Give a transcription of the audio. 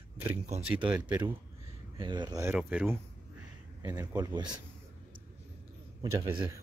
Rinconcito del Perú, el verdadero Perú, en el cual pues muchas veces.